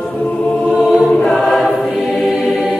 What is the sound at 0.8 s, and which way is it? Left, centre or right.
Choir, centre.